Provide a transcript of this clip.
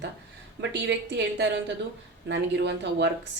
But ಈ ವ್ಯಕ್ತಿ ಹೇಳ್ತಾ ಇರುವಂಥದ್ದು ನನಗಿರುವಂಥ ವರ್ಕ್ಸ್.